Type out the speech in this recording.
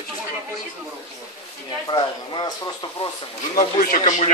Ні, правильно, ми вас просто просимо. Ну, на обличчя кому.